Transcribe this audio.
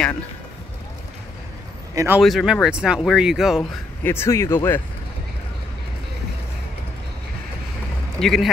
And always remember, it's not where you go, it's who you go with. You can